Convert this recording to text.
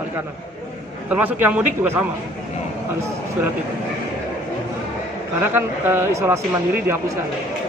Kanan. Termasuk yang mudik juga sama, harus surat itu. Karena kan isolasi mandiri dihapuskan.